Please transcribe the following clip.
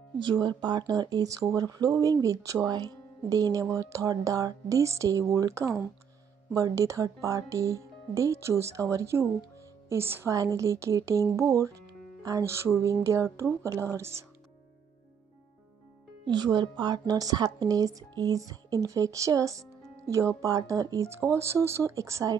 Your partner is overflowing with joy. They never thought that this day would come, but the third party they choose over you is finally getting bored and showing their true colors. Your partner's happiness is infectious. Your partner is also so excited.